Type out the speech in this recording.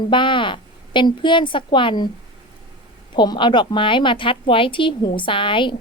บ้า เป็นเพื่อนสักวัน ผมเอาดอกไม้มาทัดไว้ที่หูซ้าย